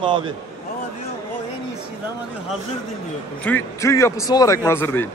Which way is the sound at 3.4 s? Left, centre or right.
Centre.